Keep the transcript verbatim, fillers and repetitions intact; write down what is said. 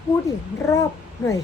พูดอีกรอบหน่อย